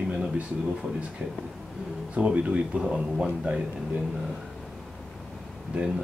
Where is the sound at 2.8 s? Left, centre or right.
Centre.